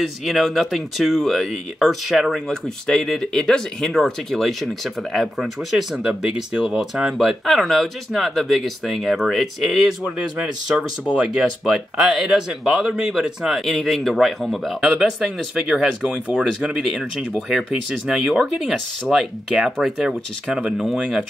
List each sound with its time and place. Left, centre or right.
0.0 s speech: centre
10.0 s speech: centre